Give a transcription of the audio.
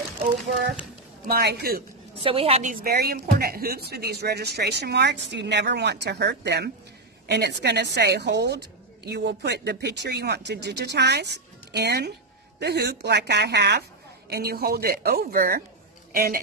Over my hoop. So we have these very important hoops with these registration marks. You never want to hurt them. And it's going to say hold. You will put the picture you want to digitize in the hoop like I have, and you hold it over, and